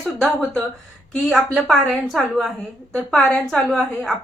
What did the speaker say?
सुद्धा होतं की आपलं पारायण चालू आहे, तर पारायण चालू आहे.